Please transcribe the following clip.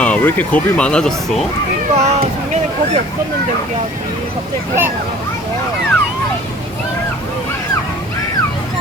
왜 이렇게 겁이 많아졌어? 그러니까 작년에 겁이 없었는데 우리 아기 갑자기 겁이 많아졌어.